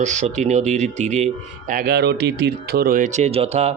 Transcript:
সরস্বতী নদীর তীরে 11টি তীর্থ রয়েছে, যথা।